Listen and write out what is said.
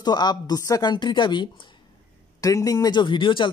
तो आप दूसरा कंट्री का भी ट्रेंडिंग में जो वीडियो चलता।